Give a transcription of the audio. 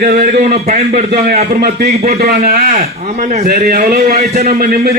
வரைக்கும் உன்னை பயன்படுத்துவாங்க, அப்புறமா தூக்கி போட்டுருவாங்க. ஆமாண்ணே. சரி, எவ்வளவு வாய்ச்சா நம்ம நிம்மதி.